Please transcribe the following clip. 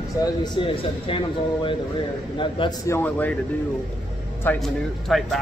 So as you see, I said the tandem's all the way to the rear, and that's the only way to do tight